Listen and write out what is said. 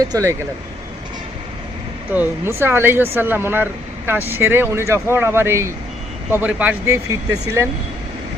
চলে গেলেন। তো মুসা আলাইহিসসালাম ওনার কাজ সেরে উনি যখন আবার এই কবরের পাশ দিয়ে ফিরতেছিলেন,